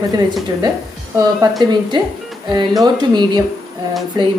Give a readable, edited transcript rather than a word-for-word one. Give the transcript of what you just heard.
അടുപ്പത്ത് വെച്ചിട്ടുണ്ട്. 10 minute law to medium flame.